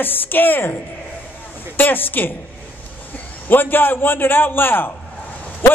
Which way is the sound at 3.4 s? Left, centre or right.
Left.